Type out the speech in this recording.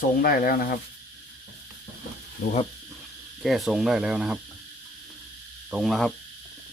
ทรงได้แล้วนะครับ ดูครับ แก้ทรงได้แล้วนะครับ ตรงแล้วครับ